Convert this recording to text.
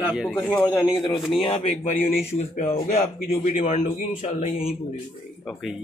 आपको कहीं और जाने की जरूरत नहीं है, आप एक बार यूनिक शूज़ पे आओगे, आपकी जो भी डिमांड होगी इंशाल्लाह यहीं पूरी हो जाएगी। ओके।